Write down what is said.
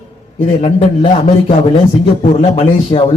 இதை லண்டன்ல, அமெரிக்காவில், சிங்கப்பூர்ல, மலேசியாவில்.